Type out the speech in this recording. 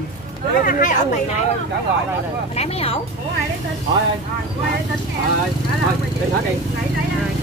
Hai ổ mì nãy. Nãy mấy ổ? Ủa ai lấy tính? Thôi. Thôi, tính hết đi.